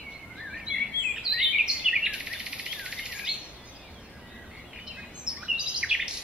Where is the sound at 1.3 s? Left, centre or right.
Centre.